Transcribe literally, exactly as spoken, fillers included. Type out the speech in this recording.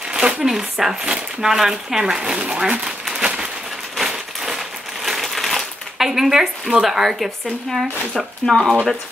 Opening stuff, not on camera anymore. I think there's, well, there are gifts in here, so not all of it's